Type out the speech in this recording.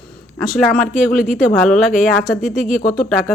আসলে আমার কি এগুলি দিতে ভালো লাগে? এই আচার দিতে গিয়ে কত টাকা।